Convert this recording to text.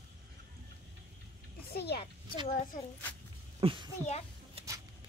ស៊ីអត់ចាំមើលសិនស៊ីអត់។